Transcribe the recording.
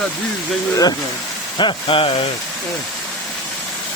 Büyük zengin olacağız. Evet. Evet.